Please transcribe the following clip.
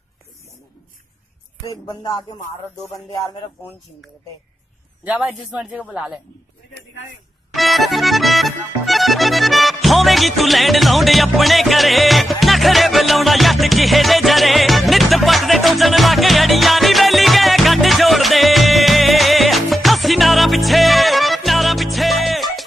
तो एक बंदा आके मार रहा, दो बंदे यार मेरा फोन छीन रहे थे। जा भाई, जिस मर्जी को बुला ले। होवेगी तू लैंड लाउंड अपने करे, नखरे बलाउणा जट्ट किहे दे जरे, नित पट दे टोचन ला के अड़ियां नी बेली गए गड्ढ जोड़ दे। असी नारा पिछे, नारा पिछे।